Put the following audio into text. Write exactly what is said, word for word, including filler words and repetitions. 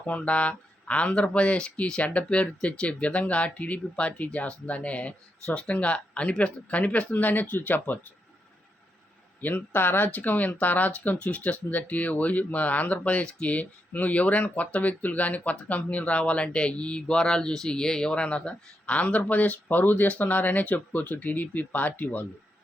కాకుండా ఆంధ్రప్రదేశ్కి చెడ్డ పేరు తెచ్చే విధంగా టీడీపీ పార్టీ చేస్తుందనే స్పష్టంగా అనిపిస్తు కనిపిస్తుందనే చూ చెప్పచ్చు. ఇంత అరాచకం ఇంత అరాచకం సృష్టిస్తుంది టీ ఆంధ్రప్రదేశ్కి. నువ్వు ఎవరైనా కొత్త వ్యక్తులు కానీ కొత్త కంపెనీలు రావాలంటే ఈ ఘోరాలు చూసి ఏ ఎవరైనా ఆంధ్రప్రదేశ్ పరువు తీస్తున్నారనే చెప్పుకోవచ్చు టీడీపీ పార్టీ వాళ్ళు.